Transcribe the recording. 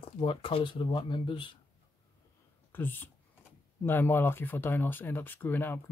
Right colours for the right members. Because knowing my luck, if I don't, I'll end up screwing it up.